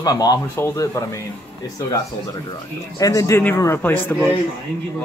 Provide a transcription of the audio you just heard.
My mom who sold it, but I mean, it still got sold at a garage sale. And then didn't even replace the book.